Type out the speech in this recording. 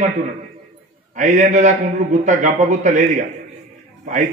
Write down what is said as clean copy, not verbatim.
అంటున్నాడు. 5 ఏళ్ళ దాకా ఉండు గుత్త గంప గుత్త లేదు ఇక.